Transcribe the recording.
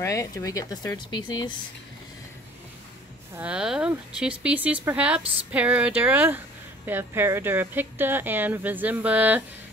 Right, do we get the third species? Two species perhaps. Paroedura. We have Paroedura picta and Vazimba.